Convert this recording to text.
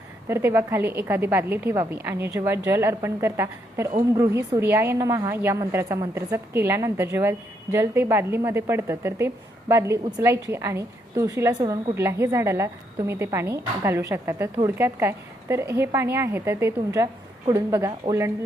तर तेव्हा खाली एखादी बादली ठेवावी आणि जेव्हा जल अर्पण करता तर ओम गृही सूर्याय नमः या मंत्राचा मंत्रजप केल्यानंतर जेव्हा जल ते बादलीमध्ये पडतं तर ते बादली उचलायची आणि तुळशीला सोडून कुठल्याही झाडाला तुम्ही ते पाणी घालू शकता. तर थोडक्यात काय, तर हे पाणी आहे तर ते तुमच्याकडून बघा ओलांडलं.